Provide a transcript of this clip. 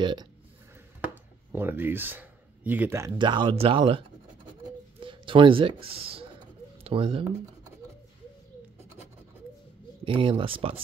Get one of these. You get that dollar dollar. 26, 27, and last spot.